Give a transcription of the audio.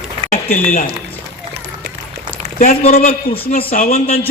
केलेला आहे. त्याचबरोबर कृष्ण सावंतांच्या.